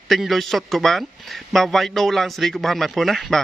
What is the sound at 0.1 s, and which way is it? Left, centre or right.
A man's voice, centre.